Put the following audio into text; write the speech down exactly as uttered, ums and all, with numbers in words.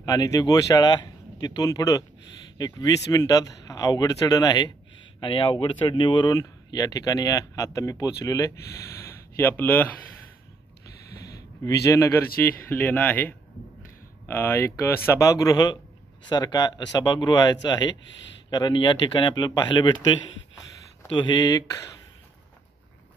आणि ते गोशाळा तिथून पुढं एक वीस मिनटात अवघड चढण आहे आणि अवघड चढणीवरून या ठिकाणी आता मी पोचलेलो आहे. ही आपलं विजयनगरची लेणं आहे. एक सभागृह सारखा सभागृहाचं आहे, कारण या ठिकाणी आपल्याला पाहायला भेटते तो हे एक.